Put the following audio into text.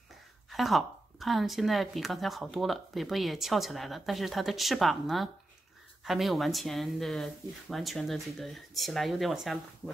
还好看现在比刚才好多了，尾巴也翘起来了，但是它的翅膀呢还没有完全的这个起来，有点往下。